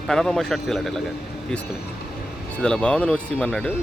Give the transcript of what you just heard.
Panorama shot తీయాలట ఇలాగ తీసుకుని. So ఇది అలా బాగుందని వచ్చి తీయమన్నాడు.